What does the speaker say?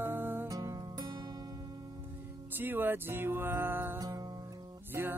Jiwa-jiwa.